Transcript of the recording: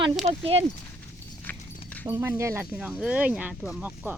อนคือบ่กิน ลงมันยายหลัดพี่น้องเอ้ยหญ้าถั่วมอกเกาะ